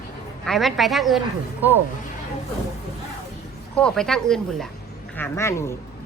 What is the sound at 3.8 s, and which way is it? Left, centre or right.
Speech, centre.